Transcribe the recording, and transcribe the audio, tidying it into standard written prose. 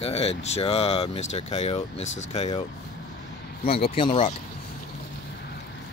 Good job, Mr. Coyote, Mrs. Coyote. Come on, go pee on the rock.